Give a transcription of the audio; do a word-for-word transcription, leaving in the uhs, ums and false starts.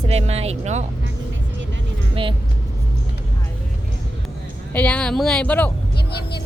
จะได้มาอีกเนาะ ครั้งหนึ่งในชีวิตแล้วนี่นะ แม่ เป็นยังอ่ะเมื่อยบ่ลูก ยิ้มยิ้มยิ้ม.